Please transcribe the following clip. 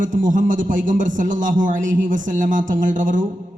Muhammad Paigambar ಸಲ್ಲಲ್ಲಾಹು ಅಲೈಹಿ ವಸಲ್ಲಮ ತಂಗಳರವರು.